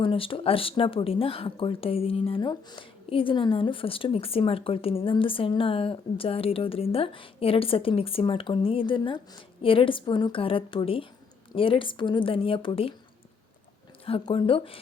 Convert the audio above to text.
ಸ್ಪೂನಷ್ಟು ಅರಿಶಿನ ಪುಡಿನ ಹಾಕ್ಕೊಳ್ತಾ ಇದ್ದೀನಿ ನಾನು. ಇದನ್ನು ನಾನು ಫಸ್ಟು ಮಿಕ್ಸಿ ಮಾಡ್ಕೊಳ್ತೀನಿ. ನಮ್ಮದು ಸಣ್ಣ ಜಾರ್ ಇರೋದ್ರಿಂದ 2 ಸತಿ ಮಿಕ್ಸಿ ಮಾಡ್ಕೊಂಡು ಇದನ್ನು 2 ಸ್ಪೂನು ಖಾರದ ಪುಡಿ, 2 ಸ್ಪೂನು ಧನಿಯಾ ಪುಡಿ ಹಾಕ್ಕೊಂಡು.